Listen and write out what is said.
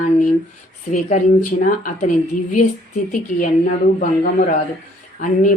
స్వీకరించినా అతని దివ్య స్థితికి ఎన్నడూ భంగము రాదు. అన్ని.